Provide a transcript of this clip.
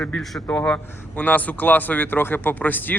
Більше того, у нас у класові трохи попростіше.